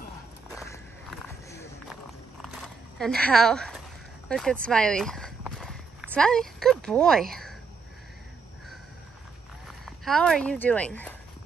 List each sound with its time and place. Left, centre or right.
0.6 s a sound: centre
3.0 s speech: centre
9.7 s speech: centre